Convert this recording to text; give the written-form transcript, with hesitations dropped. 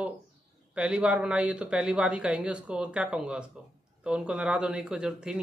पहली बार बनाई है तो पहली बार ही कहेंगे उसको, और क्या कहूँगा उसको, तो उनको नाराज़ होने की कोई ज़रूरत थी नहीं।